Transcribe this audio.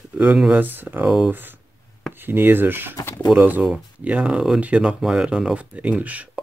Irgendwas auf Chinesisch oder so. Ja, und hier nochmal dann auf Englisch.